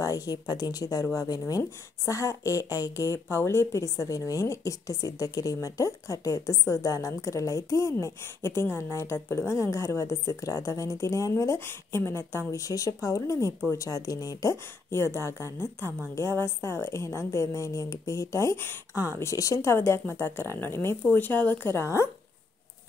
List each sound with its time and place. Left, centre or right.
0.0 s a woman's voice: left
14.9 s a woman's voice: left
21.7 s a woman's voice: left